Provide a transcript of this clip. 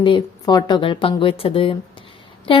ഫോട്ടോകൾ പങ്കുവച്ചത്.